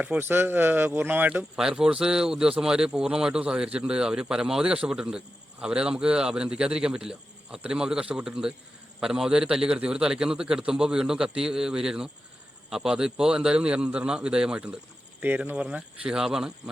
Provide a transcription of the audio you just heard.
Fire force പൂർണ്ണമായിട്ടും fire force ഉദ്യോഗസ്ഥന്മാർ പൂർണ്ണമായിട്ടും സഹകരിച്ചിട്ടുണ്ട്. അവർ പരമാവധി കഷ്ടപ്പെട്ടിട്ടുണ്ട്. അവരെ നമുക്ക് അഭിനന്ദിക്കാതിരിക്കാൻ പറ്റില്ല. അത്രയും അവർ കഷ്ടപ്പെട്ടിട്ടുണ്ട്. പരമാവധി അവർ തല്ലി കെടുത്തി. ഒരു തലയ്ക്കൊന്ന് കെടുത്തുമ്പോൾ വീണ്ടും കത്തി വരികയായിരുന്നു. അപ്പോൾ അതിപ്പോൾ എന്തായാലും നിയന്ത്രണ വിധേയമായിട്ടുണ്ട്. പേരെന്ന് പറഞ്ഞ? ഷിഹാബാണ്.